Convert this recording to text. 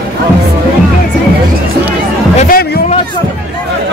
Efendim yolu açalım.